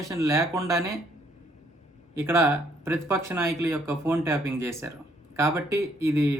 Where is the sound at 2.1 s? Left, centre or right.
Centre.